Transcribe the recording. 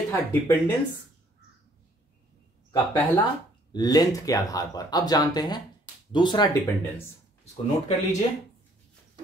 था डिपेंडेंस का पहला लेंथ के आधार पर। अब जानते हैं दूसरा डिपेंडेंस, इसको नोट कर लीजिए।